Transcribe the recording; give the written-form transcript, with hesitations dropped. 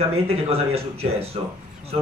Che cosa mi è successo? Sono